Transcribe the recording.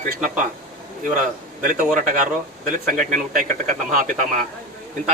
ಕೃಷ್ಣಪ್ಪ ಇವರ ದಲಿತ ಹೋರಾಟಗಾರರು, ದಲಿತ ಸಂಘಟನೆಯನ್ನು ಹುಟ್ಟಾಕಿರ್ತಕ್ಕಂಥ ಮಹಾಪಿತಾಮಹ. ಇಂಥ.